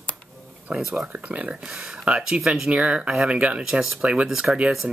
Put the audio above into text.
Planeswalker Commander. Chief Engineer, I haven't gotten a chance to play with this card yet. It's a